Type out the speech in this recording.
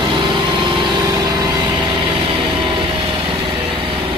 (no speech)